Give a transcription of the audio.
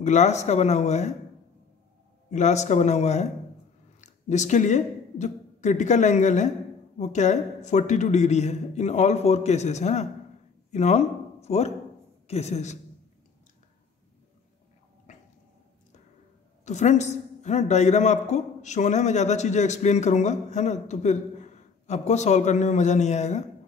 Glass का बना हुआ है, ग्लास का बना हुआ है, जिसके लिए जो क्रिटिकल एंगल है वो क्या है, 42 डिग्री है in all four cases, है ना, in all four cases. तो फ्रेंड्स, है ना, डायग्राम आपको शोन है, मैं ज़्यादा चीज़ें एक्सप्लेन करूँगा, है ना, तो फिर आपको सॉल्व करने में मज़ा नहीं आएगा।